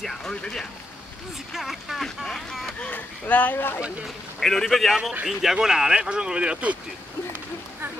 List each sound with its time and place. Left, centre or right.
0.0 s speech: centre
1.5 s a man's voice: centre
2.8 s speech: left
4.4 s a man's voice: centre